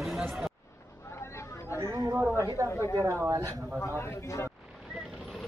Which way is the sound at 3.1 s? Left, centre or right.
Right.